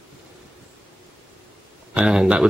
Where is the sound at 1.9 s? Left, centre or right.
Right.